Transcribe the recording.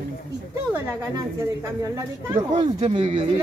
Y toda la ganancia del camión la dejamos. Pero Juan, usted me